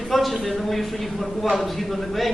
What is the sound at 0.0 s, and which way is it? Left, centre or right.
A man's voice, centre.